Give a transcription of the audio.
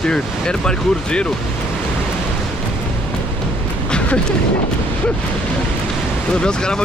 Era parkour zero. Quando vê os caras vão.